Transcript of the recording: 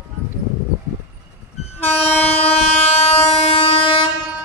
(no speech)